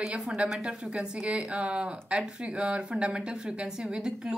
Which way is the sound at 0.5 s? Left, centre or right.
Centre.